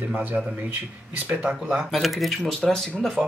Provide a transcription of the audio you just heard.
Demasiadamente espetacular. Mas eu queria te mostrar a segunda forma.